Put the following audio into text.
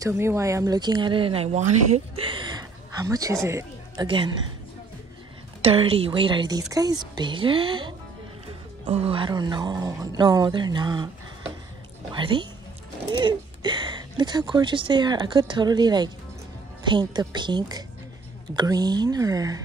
Tell me why I'm looking at it and I want it. How much is it again? 30. Wait, are these guys bigger? Oh, I don't know. No, they're not. Are they? Look how gorgeous they are. I could totally like paint the pink green or.